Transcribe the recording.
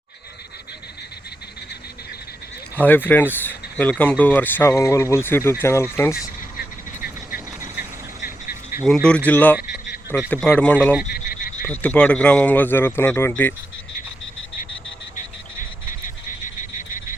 Hi friends, welcome to Varsha Ongole bulls YouTube channel. Friends, Guntur జిల్లా ప్రత్తిపాడు మండలం ప్రత్తిపాడు గ్రామంలో జరుగుతున్నటువంటి.